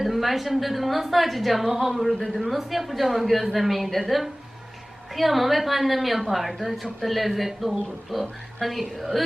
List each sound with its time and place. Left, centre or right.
0.0 s a woman's voice: centre
2.1 s speech: centre
2.4 s a woman's voice: centre
5.1 s a woman's voice: centre